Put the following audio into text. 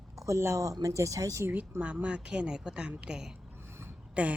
คนเรามันจะใช้ชีวิตมามากแค่ไหนก็ตามแต่ แต่